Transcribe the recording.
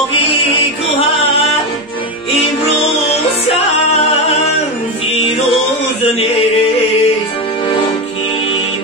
کهن امروز فیروز نیست.